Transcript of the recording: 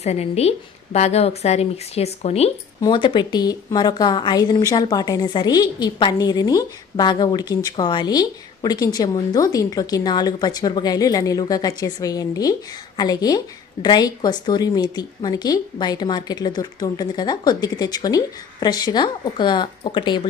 వేసానండి. బాగా ఒకసారి మిక్స్ చేసుకొని మూత పెట్టి మరొక 5 నిమిషాల పాటైనా సరే ఈ పన్నీరుని బాగా ఉడికించుకోవాలి. ఉడికించే ముందు దీంట్లోకి 4 పచ్చిమిరపకాయలు ఇలా నిలువుగా కట్ చేసి వేయండి. అలాగే డ్రై కస్తూరి మేతి మనకి బయట మార్కెట్లో దొరుకుతూ ఉంటుంది కదా, కొద్దిగా తెచ్చుకొని ఫ్రెష్గా ఒక టేబుల్